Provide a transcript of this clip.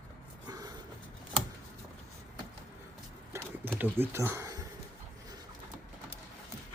Wydobyta.